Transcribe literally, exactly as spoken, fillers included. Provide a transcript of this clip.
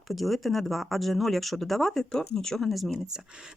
Поділити на два, адже нуль, якщо додавати, то нічого не зміниться.